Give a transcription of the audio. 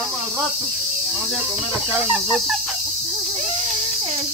Vamos al rato. Vamos a comer acá nosotros.